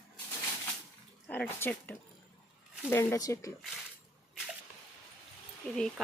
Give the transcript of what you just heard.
అరటి చెట్టు, బెండ చెట్లు. ఇది.